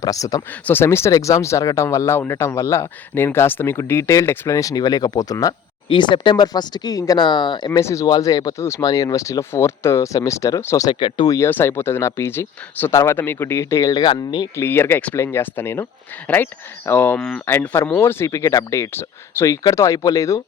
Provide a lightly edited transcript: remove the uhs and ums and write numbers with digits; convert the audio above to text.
ప్రస్తుతం. So semester exams జరగటం వల్ల, ఉండటం వల్ల నేను కాస్త మీకు డీటెయిల్డ్ ఎక్స్ప్లెనేషన్ ఇవ్వలేకపోతున్నా. ఈ సెప్టెంబర్ 1కి ఇంకా నా ఎంఎస్సి జువాలజీ అయిపోతుంది ఉస్మానియా యూనివర్సిటీలో, fourth semester. So 2 years అయిపోతుంది నా పీజీ. సో తర్వాత మీకు డీటెయిల్డ్గా అన్నీ క్లియర్గా ఎక్స్ప్లెయిన్ చేస్తాను నేను, right? And for more CPGET updates, so ఇక్కడితో అయిపోలేదు.